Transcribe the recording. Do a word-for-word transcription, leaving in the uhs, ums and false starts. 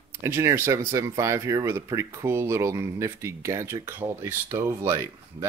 Engineer seven seven five here with a pretty cool little nifty gadget called a Stovelight. That